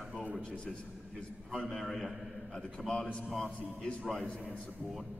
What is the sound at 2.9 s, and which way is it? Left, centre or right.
Speech, centre.